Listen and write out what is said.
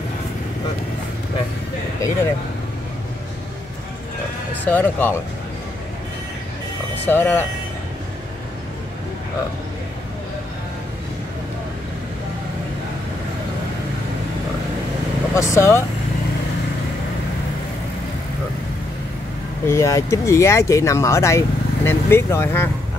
Nè, kỹ đó em, cái sớ nó còn, cái sớ đó đó. Nó có sớ. Thì chính vì giá trị nằm ở đây anh em biết rồi ha.